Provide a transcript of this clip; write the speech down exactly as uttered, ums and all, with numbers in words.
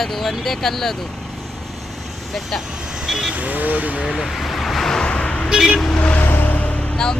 ಅದು ಒಂದೇ ಕಲ್ಲದು ಬೆಟ್ಟ. ನೋಡಿ ಮೇಲೆ. ನಾವು.